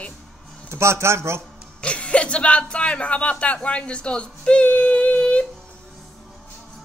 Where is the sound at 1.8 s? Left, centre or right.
Centre.